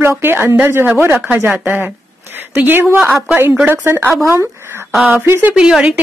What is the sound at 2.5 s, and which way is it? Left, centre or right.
Speech, right.